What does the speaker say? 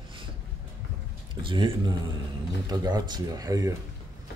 زهقنا منتجعات سياحية.